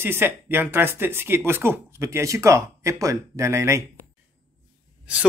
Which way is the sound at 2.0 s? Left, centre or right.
Right.